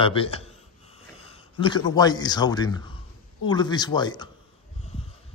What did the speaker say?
A bit. Look at the weight he's holding. All of this weight.